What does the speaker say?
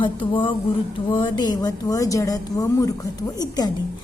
महत्व, गुरुत्व, देवत्व, जडत्व, मूर्खत्व इत्यादी.